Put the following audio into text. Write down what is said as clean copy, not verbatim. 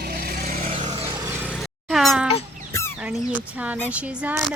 हा, आणि ही छान अशी झाड.